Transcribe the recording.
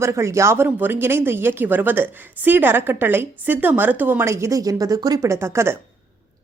யாவரும் ஒருங்கிணைந்து இயக்கி வருவது சீட் அறக்கட்டளை சித்த மருத்துவமனை இது என்பது குறிப்பிடத்தக்கது.